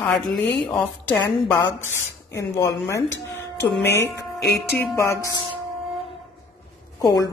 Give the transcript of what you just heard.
Hardly of 10 bugs involvement to make 80 bugs cold.